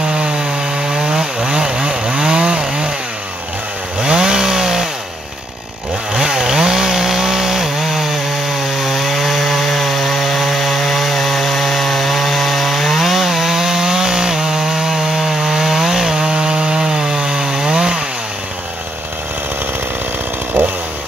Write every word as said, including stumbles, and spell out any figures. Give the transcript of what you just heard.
(no speech)